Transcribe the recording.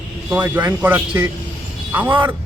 তোমায় জয়েন করাচ্ছে। আমার।